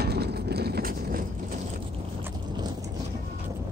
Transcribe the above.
(no speech)